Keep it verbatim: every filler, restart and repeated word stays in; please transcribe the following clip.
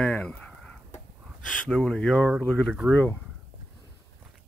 Man, snow in the yard. Look at the grill.